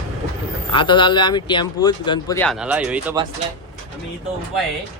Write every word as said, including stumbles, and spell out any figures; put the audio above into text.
आता चाललोय आम्ही टेम्पोत गणपती आणायला. ह्यो इथं बसलाय, आम्ही इथं उभा आहे.